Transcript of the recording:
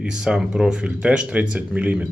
І сам профіль теж 30 мм.